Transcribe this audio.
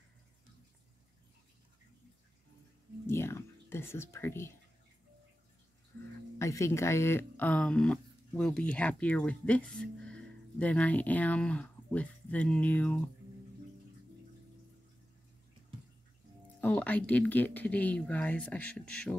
Yeah, this is pretty. I think I will be happier with this than I am with the new. Oh, I did get today, you guys. I should show.